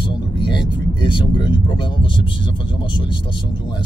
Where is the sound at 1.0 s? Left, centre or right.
Centre.